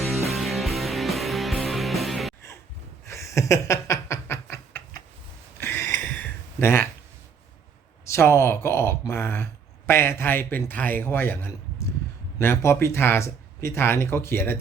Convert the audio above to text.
นะฮะ ช่อก็ออกมาแปลไทยเป็นไทยเขาว่าอย่างนั้น นะเพราะพิธานี่เขาเขียน